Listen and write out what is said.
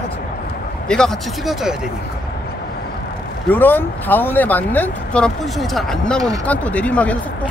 하지 마. 얘가 같이 숙여져야 되니까. 요런 다운에 맞는 적절한 포지션이 잘 안 나오니까 또 내리막에서 속도가.